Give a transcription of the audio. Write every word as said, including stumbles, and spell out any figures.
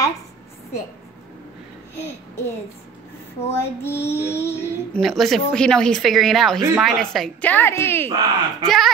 Six is forty. No, listen, he know he's figuring it out. He's minusing. Daddy! Daddy!